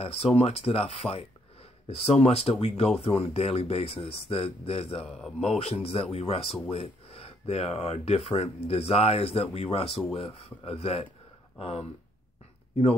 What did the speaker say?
I have so much that I fight. There's so much that we go through on a daily basis. There's emotions that we wrestle with. There are different desires that we wrestle with that,